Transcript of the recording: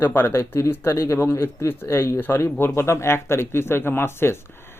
পারে। তাই 30 তারিখ এবং 31, এই সরি ভুল বললাম, 1 তারিখ, 30 তারিখে মাস শেষ।